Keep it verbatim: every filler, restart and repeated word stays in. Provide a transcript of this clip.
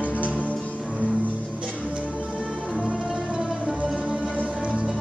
(no speech)